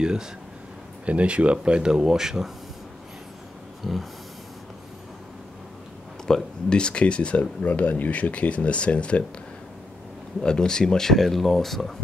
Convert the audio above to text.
Years, and then she will apply the wash. But this case is a rather unusual case in the sense that I don't see much hair loss.